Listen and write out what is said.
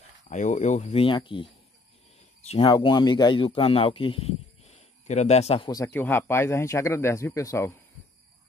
Aí eu vim aqui. Se tiver algum amigo aí do canal que queira dar essa força aqui, o rapaz, a gente agradece, viu, pessoal?